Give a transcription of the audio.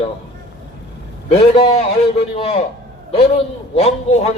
내가 알거니와 너는 완고하며.